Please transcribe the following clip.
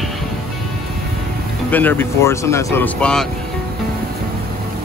Been there before. It's a nice little spot.